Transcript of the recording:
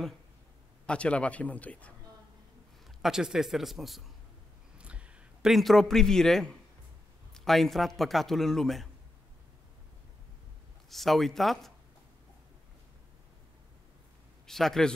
Acela va fi mântuit. Acesta este răspunsul. Printr-o privire a intrat păcatul în lume. S-a uitat și a crezut.